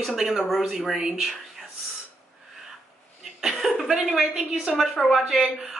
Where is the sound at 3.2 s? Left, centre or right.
Centre.